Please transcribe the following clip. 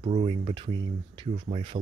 Brewing between two of my fellow.